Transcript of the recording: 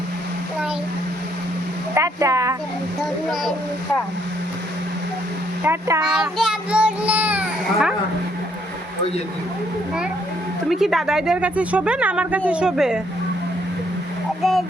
Tata. Tata. হ্যাঁ, তুমি কি দাদাইদের কাছে শোবে না আমার কাছে শোবে?